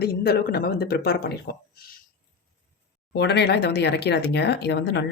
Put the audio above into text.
இந்த அளவுக்கு நம்ம வந்து ப்ரிப்பேர் பண்ணியிருக்கோம். உடனேலாம் இதை வந்து இறக்கிடாதீங்க. இதை வந்து நல்லா.